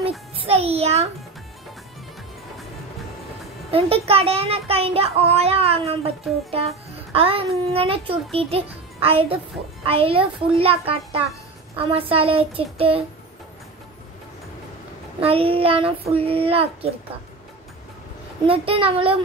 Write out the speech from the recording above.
Mix ചെയ്യാം. എന്നിട്ട് കടയിൽ നിന്നൊക്കെ അതിന്റെ ഓല വാങ്ങാൻ പറ്റൂട്ടാ. അത് ഇങ്ങനെ ചുരുട്ടിയിട്ട് അതിൽ ഫുള്ളാക്കാട്ട. ആ മസാല വെച്ചിട്ട് നല്ലോണം ഫുള്ളാക്കിയെടുക്കാം. എന്നിട്ട് നമ്മൾ